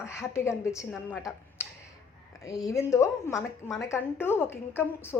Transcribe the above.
హ్యాపీగా అనిపించింది అనమాట. ఈవెన్ దో మనకంటూ ఒక ఇన్కమ్.